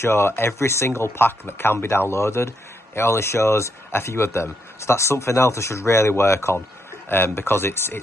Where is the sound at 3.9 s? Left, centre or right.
Left.